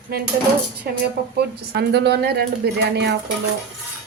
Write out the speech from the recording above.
మెంతులు, శనగపప్పు, అందులోనే 2 బిర్యానీ ఆకులు.